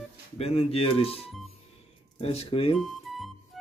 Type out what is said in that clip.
Ben & Jerry's ice cream.